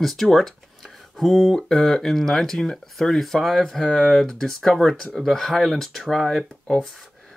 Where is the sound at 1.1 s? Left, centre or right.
Centre.